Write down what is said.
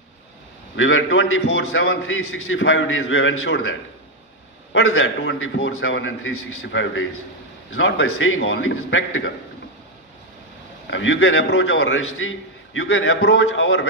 We were 24/7, 365 days, we have ensured that. What is that, 24/7 and 365 days? It's not by saying only, it's practical. And you can approach our registry, you can approach our